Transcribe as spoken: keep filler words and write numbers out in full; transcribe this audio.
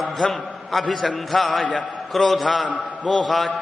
అర్ధం అభిసంధాయ క్రోధాన్ మోహా.